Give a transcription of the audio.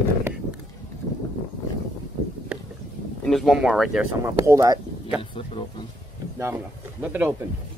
And there's one more right there, so I'm going to pull that. Yeah, flip it open. Now I'm going to flip it open.